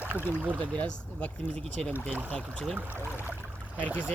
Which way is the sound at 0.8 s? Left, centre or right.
Left.